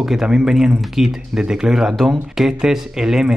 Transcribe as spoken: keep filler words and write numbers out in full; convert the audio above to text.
Que también venía en un kit de teclado y ratón, que este es el M.